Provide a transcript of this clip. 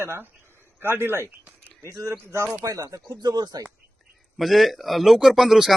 ना काढलेला आहे. याचा जर जारवा पाहिला तर खूप जबरदस्त आहे. म्हणजे लवकर 15 दिवस.